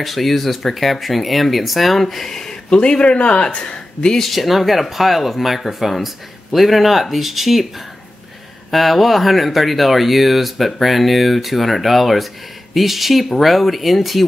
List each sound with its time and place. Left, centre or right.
0.0 s speech: centre
2.5 s speech: left
3.1 s speech: left
4.2 s speech: centre
8.6 s speech: centre